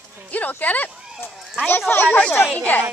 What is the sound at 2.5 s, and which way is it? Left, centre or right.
Speech, left.